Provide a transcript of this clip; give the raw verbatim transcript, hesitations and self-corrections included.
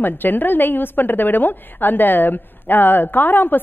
General நெய் use பண்றதை விடவும் அந்த காராம்பசு.